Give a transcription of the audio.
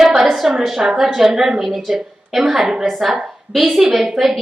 పరిశ్రమల శాఖ general manager M Hariprasad, BC welfare.